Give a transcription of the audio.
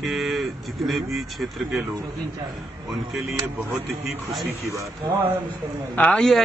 के जितने भी क्षेत्र के लोग हैं उनके लिए बहुत ही खुशी की बात है। ये।